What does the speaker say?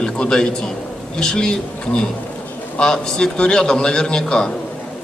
Куда идти, и шли к ней. А все, кто рядом, наверняка.